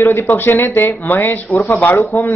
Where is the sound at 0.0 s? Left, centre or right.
Left.